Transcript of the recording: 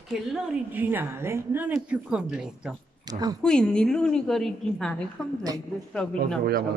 Che l'originale non è più completo. Quindi l'unico originale completo è proprio il nostro.